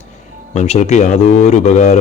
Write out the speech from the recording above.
മനുഷ്യർക്ക് യാതൊരു ഉപകാരം.